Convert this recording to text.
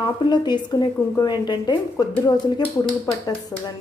షాపుల్లో తీసుకునే కుంకుమ ఏంటంటే కొద్ది రోజులకే పురుగు పట్టేస్తుందండి.